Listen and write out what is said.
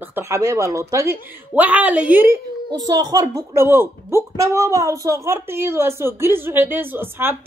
Dhakhtar Xabeebaa loo tagi, waxaa la yiri usoo qor bug dhawow, bug dhawow baa usoo qortay. Iyadoo waa soo gelis, waxay dhehaysa asxaabta.